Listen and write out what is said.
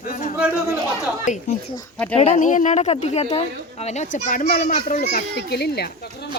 എടാ, നീ എന്നാടാ കത്തിക്കാത്ത? അവന് ഒച്ചപ്പാടും ബഹളം മാത്രമേ ഉള്ളൂ, കത്തിക്കലില്ല.